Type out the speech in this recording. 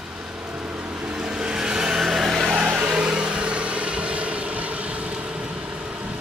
(no speech)